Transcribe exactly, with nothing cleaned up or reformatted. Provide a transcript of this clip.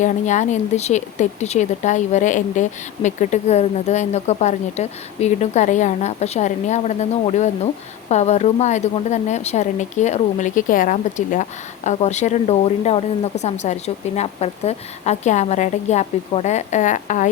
ഞാൻ എന്ത് തെറ്റ് ചെയ്തിട്ടാണ് ഇവരെ എന്റെ മെക്കിട്ട് കയറുന്നത് എന്നൊക്കെ പറഞ്ഞിട്ട് വീണ്ടും കരയാണ്. അപ്പോൾ ശരണ്യ അവിടെ നിന്ന് ഓടി വന്നു. പവർ റൂം ആയതുകൊണ്ട് തന്നെ ശരണ്യയ്ക്ക് റൂമിലേക്ക് കയറാൻ പറ്റില്ല. കുറച്ച് നേരം ഡോറിന്റെ അവിടെ നിന്നൊക്കെ സംസാരിച്ചു. പിന്നെ അപ്പുറത്ത് ആ ക്യാമറയുടെ ഗ്യാപ്പിൽ കൂടെ ആ.